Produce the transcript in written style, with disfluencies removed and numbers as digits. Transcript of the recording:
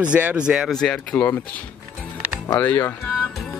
000 quilômetros. Olha aí, ó.